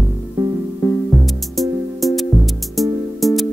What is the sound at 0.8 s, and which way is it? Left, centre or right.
Music, left.